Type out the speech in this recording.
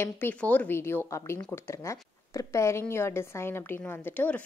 MP4 video அப்படின்னு கொடுத்துருங்க. Preparing your design அப்படின்னு வந்துட்டு ஒரு